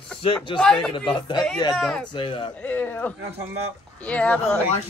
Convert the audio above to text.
Sick just thinking about that. Yeah, don't say that. Ew. You know what I'm talking about? Yeah, but.